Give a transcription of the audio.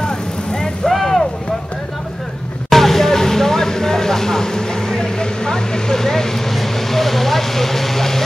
And go! We got turn number 2. Goes nice and early. Really gets punchy with that. Sort of away.